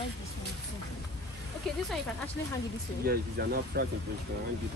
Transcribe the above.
Like this one too. Okay, this one you can actually hang it this way. Yeah, it is an abstract impression. You can hang it.